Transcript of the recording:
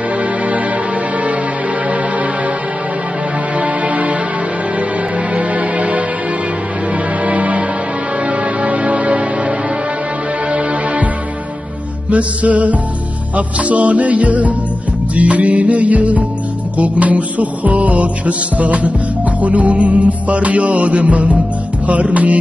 مثل افسانه دیرینه ققنوس و خاکستر، کنون فریاد من پر.